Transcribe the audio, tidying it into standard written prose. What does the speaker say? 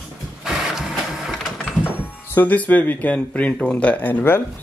So this way we can print on the envelope.